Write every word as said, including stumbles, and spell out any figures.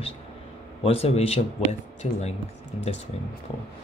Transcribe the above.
What's the ratio of width to length in the swimming pool?